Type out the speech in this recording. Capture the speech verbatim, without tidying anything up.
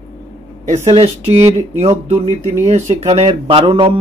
এসএলএসটির নিয়োগ দুর্নীতি নিয়ে সেখানের বারো নম্বর।